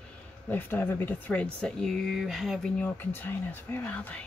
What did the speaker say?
Leftover bit of threads that you have in your containers. Where are they?